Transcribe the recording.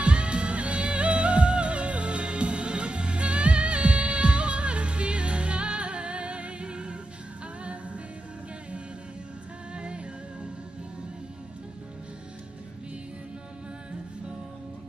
Being on my phone.